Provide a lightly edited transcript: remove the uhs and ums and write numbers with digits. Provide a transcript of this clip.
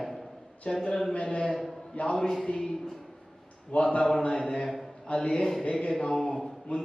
ಚಂದ್ರನ ಮೇಲೆ ಯಾವ ರೀತಿ ವಾತಾವರಣ ಇದೆ, ಅಲ್ಲಿ ಹೇಗೆ ನಾವು ಮುಂದೆ.